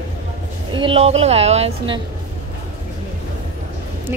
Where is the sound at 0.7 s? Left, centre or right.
Centre.